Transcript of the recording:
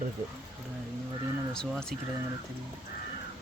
இருக்கு. இங்கே பார்த்தீங்கன்னா அந்த சுவாசிக்கிறது உங்களுக்கு தெரியும்.